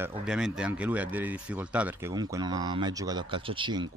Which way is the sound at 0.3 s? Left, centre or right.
Centre.